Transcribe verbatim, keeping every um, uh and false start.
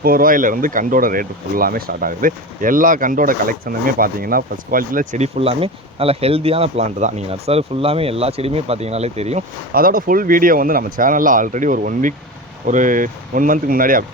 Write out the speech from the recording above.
முப்பது ரூபாயிலேருந்து கண்டோட ரேட்டு ஃபுல்லாமே ஸ்டார்ட் ஆகுது. எல்லா கண்டோட கலெக்ஷனுமே பார்த்தீங்கன்னா ஃபஸ்ட் குவாலிட்டியில் செடி ஃபுல்லாமே நல்ல ஹெல்த்தியான பிளான்ட் தான். நீங்கள் நர்சரி ஃபுல்லாமே எல்லா செடியுமே பார்த்தீங்கனாலே தெரியும். அதோட ஃபுல் வீடியோ வந்து நம்ம சேனலில் ஆல்ரெடி ஒரு ஒன் வீக் ஒரு ஒன் மந்த்துக்கு முன்னாடி.